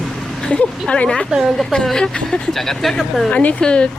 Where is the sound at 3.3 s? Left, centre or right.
Left.